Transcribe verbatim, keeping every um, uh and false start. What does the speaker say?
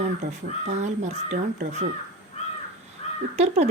പ്രഭു, പാൽമർസ്റ്റോൺ പ്രഭു. Uttar Pradesh.